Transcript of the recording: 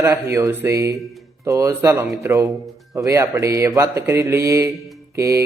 રહ્યો છે. તો ચાલો મિત્રો, હવે આપણે વાત કરી લઈએ કે.